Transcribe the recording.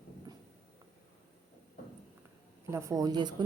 ఇలా ఫోల్డ్ చేసుకుని.